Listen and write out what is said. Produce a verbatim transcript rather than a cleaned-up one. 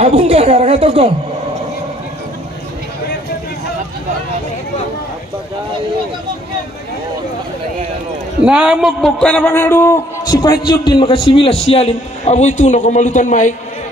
Abung gara toko. Namuk bukan abang haduk si Pajuddin maka si Wilas sialim abu itu no kemalutan maik.